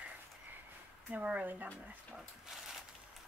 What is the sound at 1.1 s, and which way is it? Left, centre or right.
Speech, right.